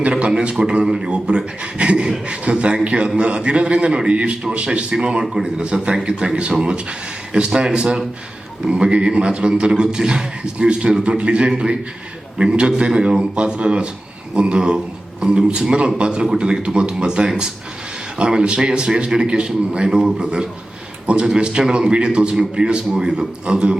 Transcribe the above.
Convince ಕೊಟ್ಟಿರೋದಂದ್ರೆ ನೀವು ಒಬ್ಬರೇ. So thank you. ಅದನ್ನ ಅದಿರೋದ್ರಿಂದ ನೋಡಿ ಇಷ್ಟು ವರ್ಷ ಇಷ್ಟು cinema ಮಾಡ್ಕೊಂಡಿದ್ದೀರ sir. Thank you, thank you so much. S Narayan sir, ನಿಮ್ಮ ಬಗ್ಗೆ ಏನು ಮಾತಾಡೋಂತಾನೆ ಗೊತ್ತಿಲ್ಲ. ನೀವು ಇಷ್ಟು ದೊಡ್ಡ ಲಿಜೆಂಡ್ರಿ. ನಿಮ್ಮ ಜೊತೆ ಒಂದು ಪಾತ್ರ, ಒಂದು ಒಂದು ನಿಮ್ಮ ಸಿನಿಮಾದಲ್ಲಿ ಒಂದು ಪಾತ್ರ ಕೊಟ್ಟಿದ್ದಕ್ಕೆ ತುಂಬ ತುಂಬ thanks. ಆಮೇಲೆ Shreyas, dedication I know brother. ಒಂದ್ಸತಿ ವೆಸ್ಟರ್ನಲ್ಲಿ ಒಂದು ವಿಡಿಯೋ ತೋರಿಸಿ ನೀವು, ಪ್ರೀವಿಯಸ್ ಮೂವಿ ಇದು ಅದು.